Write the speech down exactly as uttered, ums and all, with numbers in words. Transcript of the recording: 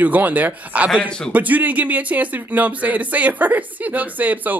You were going there, I, but, to. But you didn't give me a chance to, you know what I'm saying, to say it first. You know what I'm saying? So.